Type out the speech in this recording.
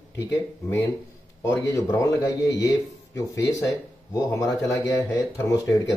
ठीक है, मेन। और ये जो ब्राउन लगाई है, ये जो फेस है वो हमारा चला गया है थर्मोस्टेट के।